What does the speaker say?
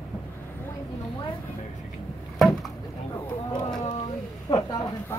Uy, si no muere. Maybe if you can. 1,000.